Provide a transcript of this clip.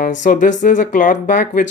So this is a cloth bag which